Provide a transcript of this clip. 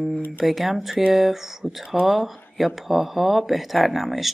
بگم توی foot ها یا پاها بهتر نمایش.